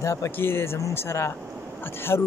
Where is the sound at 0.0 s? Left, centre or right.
Left.